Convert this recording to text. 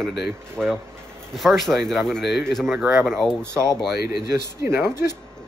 Gonna do? Well, the first thing that I'm gonna do is I'm gonna grab an old saw blade and just, you know, just